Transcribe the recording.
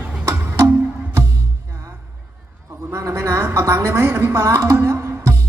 จ๋า ขอบคุณมากนะแม่นะ เอาตังค์ได้ไหมน้ำพริกปลาร้าเยอะแล้ว